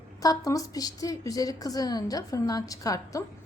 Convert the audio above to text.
Tatlımız pişti. Üzeri kızarınca fırından çıkarttım.